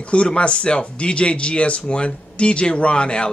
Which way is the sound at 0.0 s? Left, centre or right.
Left.